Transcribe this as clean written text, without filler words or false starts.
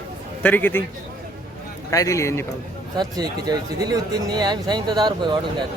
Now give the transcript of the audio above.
तरी किती काय दिली यांनी पावती? 741ची दिली होती त्यांनी. आम्ही सांगितलं 10 रुपये वाढून द्या.